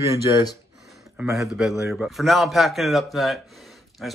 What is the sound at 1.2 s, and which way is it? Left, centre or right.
Speech, centre.